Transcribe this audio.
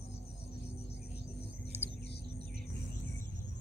(no speech)